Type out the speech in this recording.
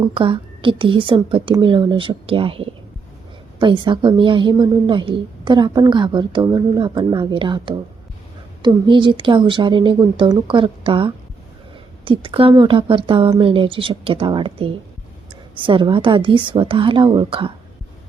का कितीही संपत्ती मिळवणं शक्य आहे. पैसा कमी आहे म्हणून नाही, तर आपण घाबरतो म्हणून आपण मागे राहतो. तुम्ही जितक्या हुशारीने गुंतवणूक करता तितका मोठा परतावा मिळण्याची शक्यता वाढते. सर्वात आधी स्वतःला ओळखा.